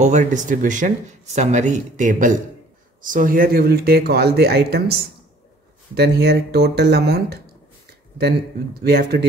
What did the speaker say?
Overdistribution summary table. So here you will take all the items, then here total amount, then we have to